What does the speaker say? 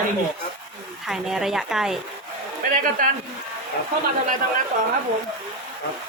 ถ่ายในระยะใกล้ ไม่ได้กัปตัน เข้ามาทำงานต่อครับผม